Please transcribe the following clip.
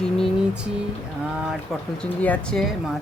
নিয়ে নিয়েছি, আর পটল চিংড়ি আছে, মাছ।